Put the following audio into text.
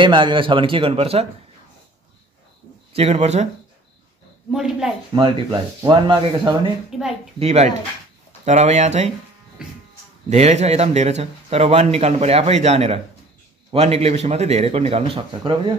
मागेको छ भने के गर्नुपर्छ? के गर्नुपर्छ? मल्टिप्लाई। मल्टिप्लाई। 1 मागेको छ भने डिभाइड। डिभाइड। तर अब यहाँ चाहिँ धेरै छ, यता पनि धेरै छ, तर 1 निकाल्नु पर्यो आफै जानेर। 1 निक्लेपछि मात्रै धेरैको निकाल्नु सक्छ। कुरा बुझ्यो?